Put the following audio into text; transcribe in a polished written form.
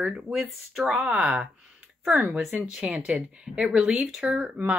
With straw. Fern was enchanted. It relieved her